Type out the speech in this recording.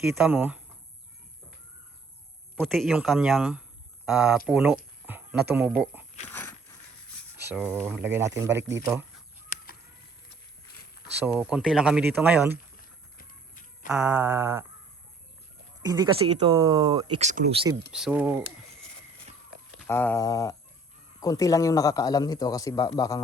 Kita mo, puti yung kanyang puno na tumubo. So, lagay natin balik dito. So, konti lang kami dito ngayon. Hindi kasi ito exclusive. So, konti lang yung nakakaalam nito kasi baka.